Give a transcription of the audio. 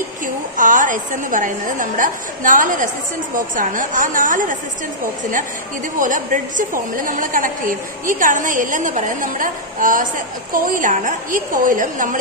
QRS എന്ന് പറയുന്നത് നമ്മുടെ 4 റെസിസ്റ്റൻസ് ബോക്സ് ആണ്. ആ 4 റെസിസ്റ്റൻസ് ബോക്സിന് ഇതുപോലെ ബ്രിഡ്ജ് ഫോമിൽ നമ്മൾ കണക്ട് ചെയ്യും. ഈ കാണുന്ന L എന്ന് പറയുന്നത് നമ്മുടെ കോയിലാണ്. ഈ കോയിലും നമ്മൾ